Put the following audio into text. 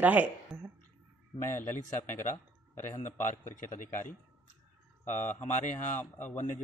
है। मैं ललित साहब पैंकरा, रेहंद पार्क परिक्षेत्र अधिकारी। हमारे यहाँ वन्य जीव।